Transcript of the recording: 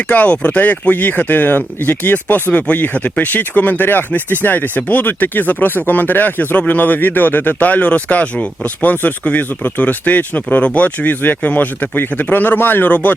Цікаво про те, як поїхати, які є способи поїхати. Пишіть в коментарях, не стісняйтеся. Будуть такі запроси в коментарях. Я зроблю нове відео, де детально розкажу про спонсорську візу, про туристичну, про робочу візу, як ви можете поїхати, про нормальну робочу.